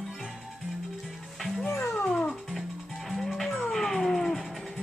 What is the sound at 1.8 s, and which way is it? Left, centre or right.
Music, left.